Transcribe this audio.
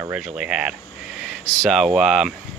Originally had. So.